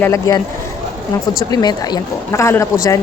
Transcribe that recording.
Lalagyan ng food supplement. Ayan po. Nakahalo na po dyan.